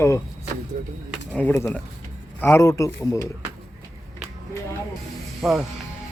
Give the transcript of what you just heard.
ഓ, ഇവിടെ തന്നെ 6 തൊട്ട് 9 വരെ. ആ.